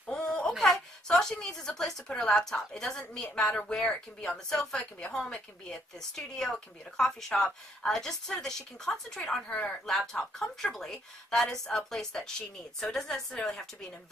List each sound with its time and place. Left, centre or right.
0.1 s wail: centre
0.5 s a sound: centre
2.5 s speech: centre
3.4 s speech: left